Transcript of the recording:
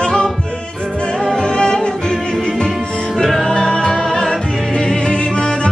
Opet tebi vratim.